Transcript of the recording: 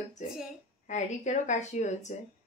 হ্যাঁ, রিকেরও কাশি হয়েছে।